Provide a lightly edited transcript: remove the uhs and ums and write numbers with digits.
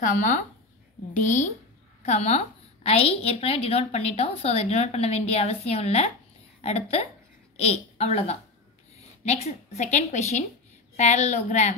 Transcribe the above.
Comma D, comma I ஏற்கனவே denote பண்ணிட்டோம். So அதை டினோட் பண்ண வேண்டிய அவசியம் இல்லை. அடுத்து ஏ, அவ்வளோதான். Next second question, parallelogram.